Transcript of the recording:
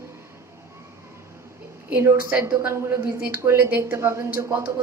এই road side দোকানগুলো visit করলে দেখতে পাবেন যে কত।